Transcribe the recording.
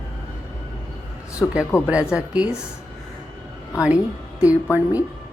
सुक्या खोबऱ्याचा किस आणि तीळ पण मी.